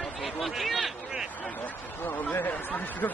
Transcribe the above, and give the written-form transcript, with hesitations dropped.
Oh, yeah.